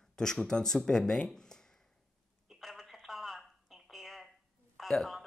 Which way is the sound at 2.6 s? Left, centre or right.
Centre.